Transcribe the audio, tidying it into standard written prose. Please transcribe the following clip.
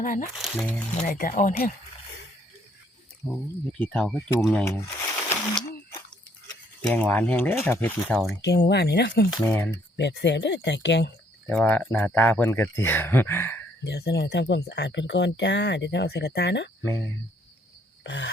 บ้านเนาะ แม่น บ่ได้จะอ่อนแห้ง โอ้ยเห็ดขี้เถ้าก็จูมใหญ่ แกงหวานแห้งเด้อครับเห็ดขี้เถ้านี่ แกงหมู่บ้านนี่เนาะ แม่น แบบแสบเด้อจ้ะแกง แต่ว่าหน้าตาเพิ่นก็เสีย เดี๋ยวสนองทำความสะอาดเพิ่นก่อนจ้า เดี๋ยวจะเอาใส่กระตาเนาะ แม่น ไป